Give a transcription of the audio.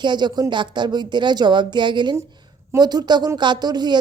যখন ডাক্তার বৈদ্যেরা জবাব দিয়া গেলেন, মথুর তখন কাতর হইয়া।